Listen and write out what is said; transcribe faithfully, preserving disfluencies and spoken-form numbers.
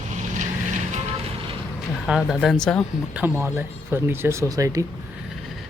हा दादांचा मोठा मॉल आहे, फर्निचर सोसायटी.